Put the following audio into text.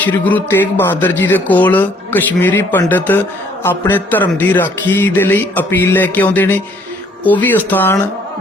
شری گرو تیغ بہادر جی دے کول کشمیری پنڈت اپنے دھرم دی راکھی دے لئی اپیل لے کے آؤندے نیں، اوہ وی استھان۔